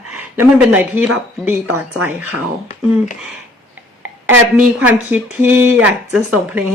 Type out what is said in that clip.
แล้วมันเป็นอะไรที่แบบดีต่อใจเขา แอบมีความคิดที่อยากจะส่งเพลง